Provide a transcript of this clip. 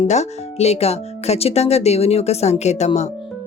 లేక ఖచ్చితంగా దేవుని యొక్క సంకేతమా?